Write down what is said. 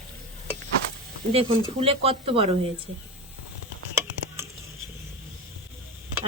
দেখুন ফুলে কত বড় হয়েছে।